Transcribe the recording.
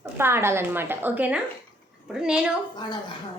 పాడాలన్నమాట. ఓకేనా? ఇప్పుడు నేను.